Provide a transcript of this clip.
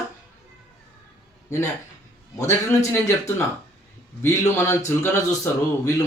నేను మొదటి నుంచి నేను చెప్తున్నా, వీళ్ళు మనం చులకన చూస్తారు, వీళ్ళు.